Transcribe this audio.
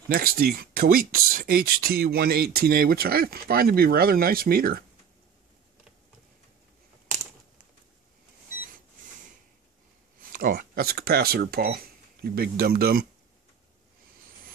Next, the Kaiweets HT118A, which I find to be a rather nice meter. Oh, that's a capacitor, Paul. You big dum-dum.